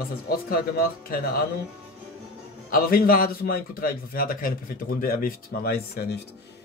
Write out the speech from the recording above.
Was hat Oscar gemacht? Keine Ahnung. Aber auf jeden Fall hat es schon mal in Q3 geschafft. Er hat da keine perfekte Runde erwischt, man weiß es ja nicht.